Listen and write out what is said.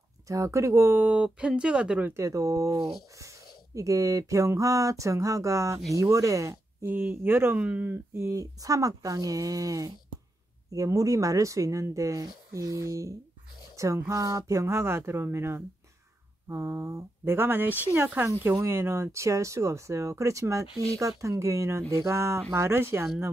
자, 그리고 편재가 들어올 때도 이게 병화, 정화가 미월에 이 여름 이 사막 땅에 이게 물이 마를 수 있는데 이 정화, 병화가 들어오면은 내가 만약에 신약한 경우에는 취할 수가 없어요. 그렇지만 이 같은 경우에는 내가 마르지 않는